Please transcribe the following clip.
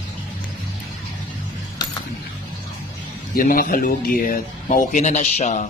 Yan mga kalugit. Ma-okay na na siya.